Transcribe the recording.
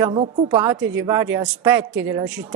Siamo occupati di vari aspetti della città.